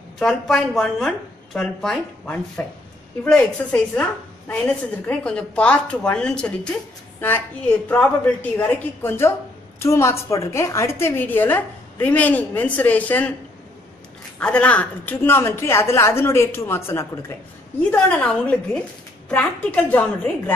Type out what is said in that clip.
12.11, 12.15. இவ்வளோ எக்ஸசைஸ்லாம் நான் என்ன செஞ்சுருக்கிறேன், கொஞ்சம் பார்ட் 1ன்னு சொல்லிட்டு நான் ப்ராபபிலிட்டி வரைக்கும் கொஞ்சம் 2 மார்க்ஸ் போட்டிருக்கேன். அடுத்த வீடியோவில் ரிமைனிங் மென்சுரேஷன் அதெல்லாம் ட்ரிக்னாமெட்ரி அதில் அதனுடைய 2 மார்க்ஸை நான் கொடுக்குறேன். இதோட நான் உங்களுக்கு ப்ராக்டிக்கல் ஜாமெட்ரி.